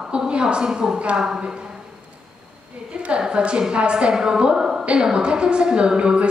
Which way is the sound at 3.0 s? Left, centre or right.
Right.